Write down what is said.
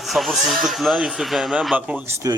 Sabırsızlıkla Yusuf hemen bakmak istiyor.